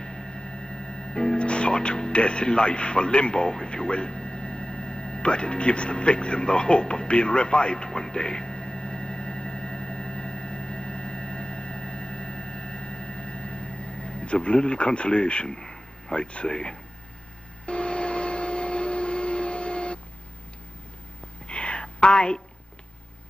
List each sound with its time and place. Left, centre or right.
0.0 s music: left
2.1 s radio: left
15.4 s a sound: left
16.2 s speech: left
16.4 s speech: left
17.6 s vehicle: left
21.5 s a sound: left